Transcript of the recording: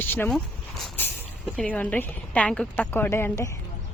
వచ్చినాము. ఇదిగోండి ట్యాంకు తక్కువ పడ్డాయి అంటే.